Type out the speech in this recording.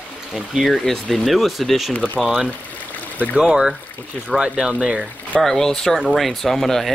And here is the newest addition to the pond, the gar, which is right down there. All right, well, it's starting to rain, so I'm gonna